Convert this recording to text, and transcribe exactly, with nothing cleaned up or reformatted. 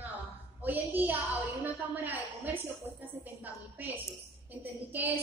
Hoy en día, abrir una cámara de comercio cuesta setenta mil pesos. Entendí que